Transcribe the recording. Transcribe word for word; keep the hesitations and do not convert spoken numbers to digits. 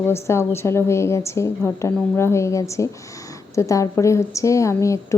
অবস্থা অগোছালো হয়ে গেছে, ঘরটা নোংরা হয়ে গেছে। তো তারপরে হচ্ছে আমি একটু।